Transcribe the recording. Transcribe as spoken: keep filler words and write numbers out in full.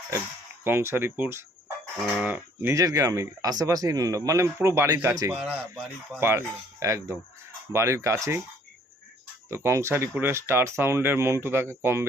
কংসারিপুর আহ, নিজের গ্রামেই, আশেপাশেই, মানে পুরো বাড়ির কাছেই। পাড়া, বাড়ির পাশ পাড়- দিয়ে। একদম বাড়ির কাছেই। তো কংসারিপুরের স্টার সাউন্ডের মন্টুদাকে কম।